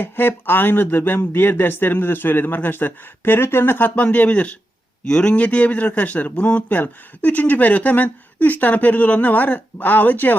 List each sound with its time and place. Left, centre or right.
0.0 s a man's voice: left